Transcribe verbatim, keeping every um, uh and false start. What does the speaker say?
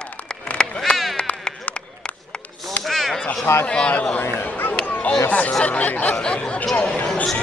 That's a high five arena. Yes, sir, buddy.